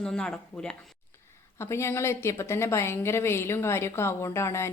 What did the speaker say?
നടക്കൂല. അപ്പം ഞങ്ങൾ എത്തിയപ്പോൾ തന്നെ ഭയങ്കര വെയിലും കാര്യമൊക്കെ ആവുകൊണ്ടാണ്.